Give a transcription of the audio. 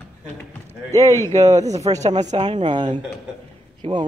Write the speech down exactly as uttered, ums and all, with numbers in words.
There you go. This is the first time I saw him run. He won't.